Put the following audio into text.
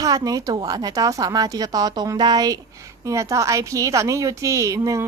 าสในตั๋วนะเจ้า สามารถตี้จะต่อตรงได้ นี่นะเจ้า IP ต๋อนนี้อยู่ตี้